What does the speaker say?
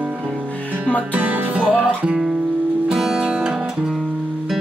Ma tour d'ivoire.